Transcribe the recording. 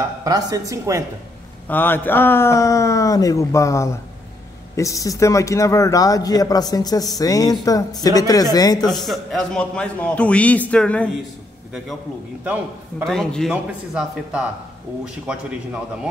Para 150. Ah, nego bala. Esse sistema aqui, na verdade, é para 160, Isso. CB300. Acho que é as motos mais novas. Twister, né? Isso. Isso daqui é o plug. Então, para não precisar afetar o chicote original da moto,